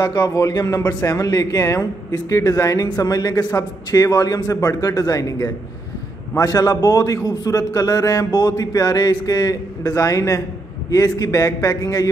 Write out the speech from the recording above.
का volume number 7 लेके आया हूँ। इसकी डिज़ाइनिंग समझ लें कि सब 6 वॉल्यूम से बढ़कर डिज़ाइनिंग है। माशाल्लाह बहुत ही खूबसूरत कलर हैं, बहुत ही प्यारे इसके डिज़ाइन हैं। ये इसकी बैक पैकिंग है। ये।